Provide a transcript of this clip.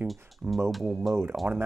mobile mode.